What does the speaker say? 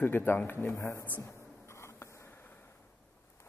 Gedanken im Herzen.